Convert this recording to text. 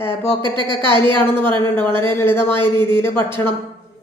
പോക്കറ്റൊക്കെ കാലിയാണെന്ന് പറയുന്നുണ്ട്. വളരെ ലളിതമായ രീതിയിൽ ഭക്ഷണം.